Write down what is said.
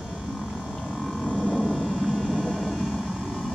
(no speech)